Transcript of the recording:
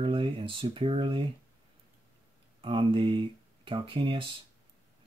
And superiorly on the calcaneus.